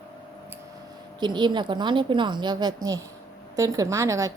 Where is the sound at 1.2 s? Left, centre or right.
Centre.